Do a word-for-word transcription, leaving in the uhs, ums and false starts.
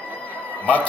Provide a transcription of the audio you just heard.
Maka.